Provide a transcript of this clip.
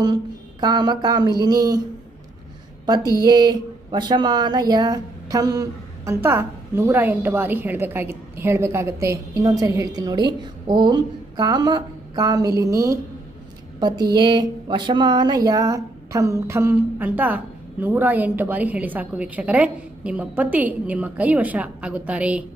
ಕಾಮ ಕಾಮಿಲಿನಿ ಪತಿಯೇ ವಶಮಾನಯ ಠಂ ಅಂತ 108 ಬಾರಿ ಹೇಳಬೇಕಾಗತ್ತೆ. ಇನ್ನೊಂದ್ಸರಿ ಹೇಳ್ತೀನಿ ನೋಡಿ. ಓಂ ಕಾಮ ಕಾಮಿಲಿನಿ ಪತಿಯೇ ವಶಮಾನಯ ಠಂ ಠಂ ಅಂತ 108 ಬಾರಿ ಹೇಳಿ ಸಾಕು ವೀಕ್ಷಕರೇ, ನಿಮ್ಮ ಪತಿ ನಿಮ್ಮ ಕೈವಶ ಆಗುತ್ತಾರೆ.